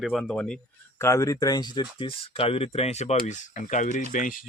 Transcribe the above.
बांधवांनी कावेरी 8333, कावेरी 8322 आणि कावेरी 82.